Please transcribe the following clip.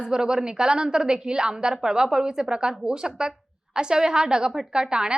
त्याचबरोबर निकालानंतर देखील आमदार पळवापळवीचे प्रकार होऊ शकतात. अशा वेळी हा दगाफटका टाळण्यासाठी.